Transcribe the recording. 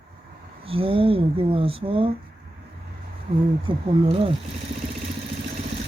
이제 여기 와서 이렇게 보면은.